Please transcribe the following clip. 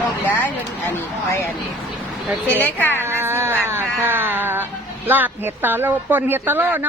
ได้เป็นอันนี้ไปอันนี้ โอเค เสร็จเลยค่ะ50 บาทค่ะ ค่ะ ลาบเห็ดตาโลปนเห็ดตาโลเนาะ